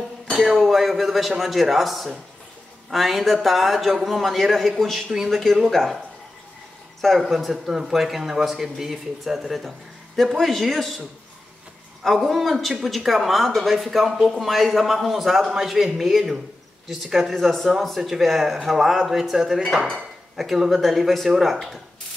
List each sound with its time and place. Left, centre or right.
0.3 s speech: centre
7.0 s speech: centre
7.5 s speech: centre
12.3 s speech: centre